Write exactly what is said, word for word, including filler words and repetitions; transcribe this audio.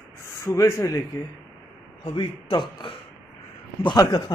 सुबह से लेके अभी तक बाहर का खाना।